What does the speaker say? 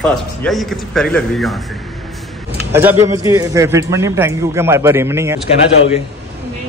First यार ये कितनी प्यारी लग रही है यहाँ से। अच्छा अभी हम इसकी फिटमेंट नहीं उठाएंगे क्योंकि हमारे पास रिम नहीं है। कुछ कहना चाहोगे? नहीं।